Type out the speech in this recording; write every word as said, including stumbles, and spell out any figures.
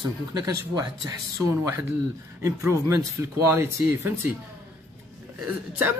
كنا كنشوفوا واحد التحسن، واحد ال improvement في ال quality، فهمتي؟ تعاملوا.